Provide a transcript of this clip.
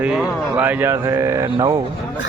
વાગ્યા છે 9.